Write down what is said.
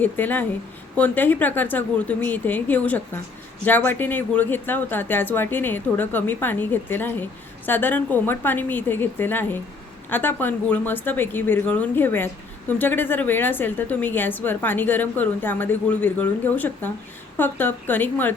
घेतलेला आहे. कोणत्याही प्रकारचा गूळ तुम्ही इथे घेऊ शकता. ज्या वाटीने गूळ घेतला होता त्याच वाटीने थोडं कमी पाणी घेतलेलं आहे. साधारण कोमट पाणी मी इथे घेतलेलं आहे. आता आपण गूळ मस्तपैकी विरघळून घेऊयात. तुमच्याकडे जर वेळ असेल तर तुम्ही गॅसवर पाणी गरम करून त्यामध्ये गूळ विरघळून घेऊ शकता. फक्त कणिक मळताना.